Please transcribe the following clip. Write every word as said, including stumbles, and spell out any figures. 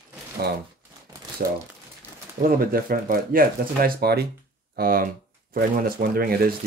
Um, so a little bit different, but yeah, that's a nice body. Um, for anyone that's wondering, it is the